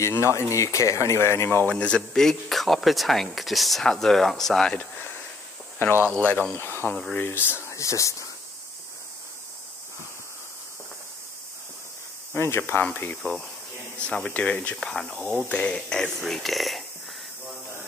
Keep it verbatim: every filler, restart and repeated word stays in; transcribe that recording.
You're not in the U K or anywhere anymore when there's a big copper tank just sat there outside and all that lead on, on the roofs. It's just... We're in Japan, people. That's how we do it in Japan, all day, every day.